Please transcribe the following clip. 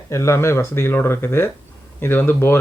எல்லாமே வசதிகளோடு இருக்குது. இது வந்து போர்.